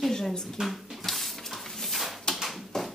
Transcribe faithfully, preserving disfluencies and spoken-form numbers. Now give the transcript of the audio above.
Женские.